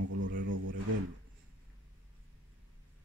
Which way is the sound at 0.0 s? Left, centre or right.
Right.